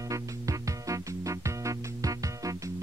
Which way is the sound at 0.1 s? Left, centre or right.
Right.